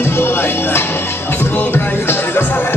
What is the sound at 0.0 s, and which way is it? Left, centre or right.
Music, left.